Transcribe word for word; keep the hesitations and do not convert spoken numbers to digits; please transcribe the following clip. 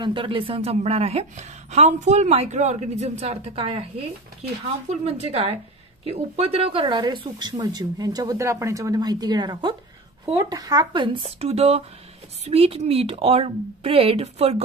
नंतर लेसन संपणार आहे. हार्मफुल मायक्रो ऑर्गॅनिझमचा अर्थ काय आहे की हार्मफुल म्हणजे काय की उपद्रव करणारे सूक्ष्मजीव, यांच्याबद्दल आपण याच्यामध्ये माहिती घेणार आहोत. What happens to the sweet meat or bread for?